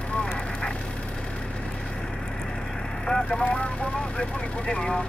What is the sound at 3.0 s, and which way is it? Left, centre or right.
Vehicle, centre.